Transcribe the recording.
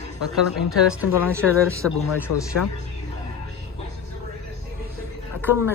Bakalım, interesting olan şeyleri size bulmaya çalışacağım. Bakın.